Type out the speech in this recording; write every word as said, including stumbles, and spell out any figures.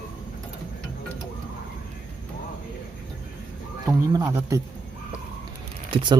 ตรงนี้มันอาจจะติด ติดส